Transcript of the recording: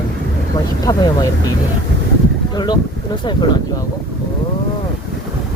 막 힙합해요, 막 이렇게 입는. 별로? 그런 스타일 별로 안 좋아하고. 어.